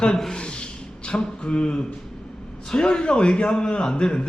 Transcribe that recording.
참 그 서열이라고 얘기하면 안 되는데.